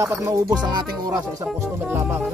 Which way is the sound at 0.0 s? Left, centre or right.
Right.